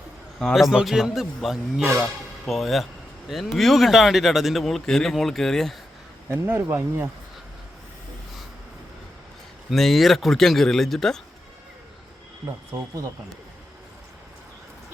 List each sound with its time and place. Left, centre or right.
0.3 s a man's voice: centre
6.3 s speech: right
9.6 s speech: centre